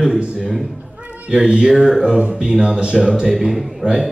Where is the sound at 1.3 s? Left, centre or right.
Right.